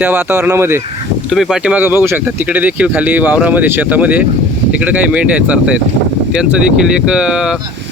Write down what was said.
त्या वातावरणामध्ये तुम्ही पाठीमागं बघू शकता, तिकडे देखील खाली वावरामध्ये, शेतामध्ये तिकडे काही मेंढ्या चरतायत. त्यांचं देखील एक.